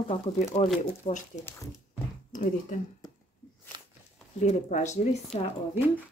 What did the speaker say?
Kako bi ovi u pošti, vidite, bili pažljivi sa ovim.